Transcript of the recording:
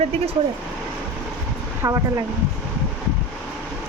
দিকে সরে হাওয়াটা লাগবে।